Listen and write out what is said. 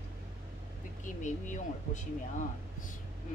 느낌의 위용을 보시면.